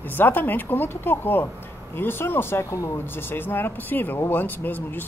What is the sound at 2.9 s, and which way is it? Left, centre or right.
Speech, left.